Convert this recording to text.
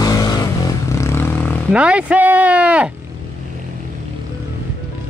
ナイス。